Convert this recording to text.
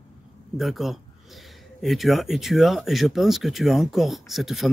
D'accord. Et je pense que tu as encore cette